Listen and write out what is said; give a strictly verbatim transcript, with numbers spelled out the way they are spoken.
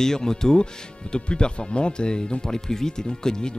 Meilleure moto, une moto plus performante et donc pour aller plus vite et donc cogner.